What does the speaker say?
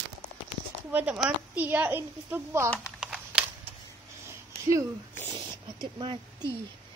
Aku patut mati ya, ini pistol gua. Lu patut mati.